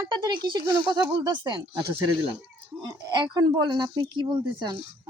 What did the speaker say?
হাতটা ধরে কিসের জন্য কথা বলতেছেন? আচ্ছা, ছেড়ে দিলাম। এখন বলেন আপনি কি বলতে চান?